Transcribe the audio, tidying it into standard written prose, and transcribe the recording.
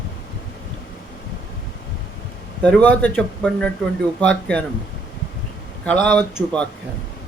తరువాత చెప్పబడినటువంటి ఉపాఖ్యానం కళావత్యుపాఖ్యానం.